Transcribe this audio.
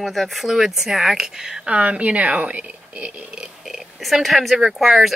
With a Fluidstack, you know, sometimes it requires